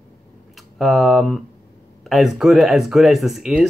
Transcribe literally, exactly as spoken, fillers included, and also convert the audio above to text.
Um, as good as good as this is.